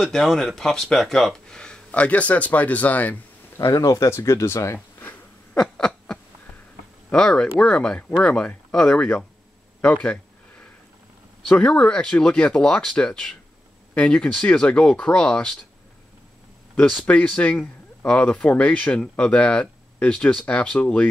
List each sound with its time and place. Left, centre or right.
0.0 s speech: centre; by 3.2 s left
3.7 s speech: left
4.1 s speech: left
5.6 s a sound: centre
7.1 s speech: centre
11.5 s speech: centre
17.0 s speech: centre